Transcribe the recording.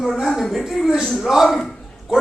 அந்த matriculation lobby.